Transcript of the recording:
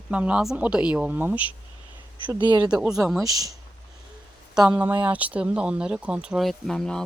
Etmem lazım. O da iyi olmamış. Şu diğeri de uzamış. Damlamayı açtığımda onları kontrol etmem lazım.